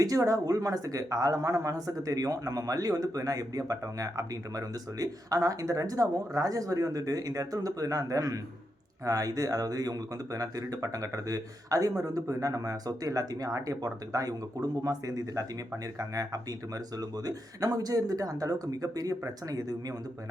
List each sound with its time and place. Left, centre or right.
0.0 s speech: right